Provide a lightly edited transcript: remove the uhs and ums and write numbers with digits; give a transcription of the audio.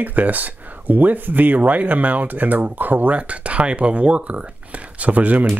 This with the right amount and the correct type of worker. So if I zoom in